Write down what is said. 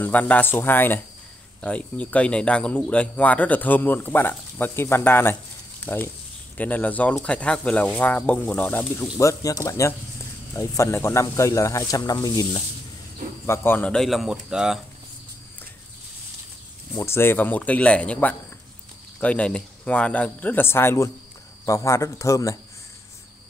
Vanda số 2 này. Đấy, như cây này đang có nụ đây, hoa rất là thơm luôn các bạn ạ. Và cái Vanda này, đấy, cái này là do lúc khai thác về là hoa bông của nó đã bị rụng bớt nhé các bạn nhé. Đấy, phần này có 5 cây là 250.000 này. Và còn ở đây là một dề và một cây lẻ nhé các bạn. Cây này này, hoa đang rất là sai luôn và hoa rất là thơm này.